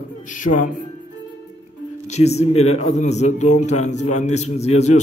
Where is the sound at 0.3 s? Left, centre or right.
Left.